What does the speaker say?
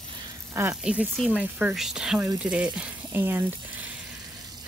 You can see my first, how I did it, and